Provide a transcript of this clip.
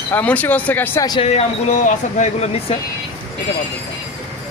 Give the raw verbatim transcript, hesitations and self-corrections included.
আহ, মুন্সিগঞ্জ থেকে আসছে, আসে এই আমগুলো আসাদ ভাই এগুলো নিচ্ছে। এটা বাদ দেন।